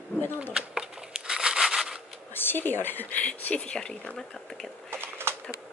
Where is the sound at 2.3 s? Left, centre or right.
Left; by 4.7 s centre.